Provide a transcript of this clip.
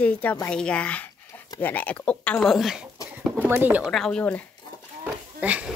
Đi cho bầy gà, gà đẻ của Út ăn mọi người. Út mới đi nhổ rau vô nè. Đây.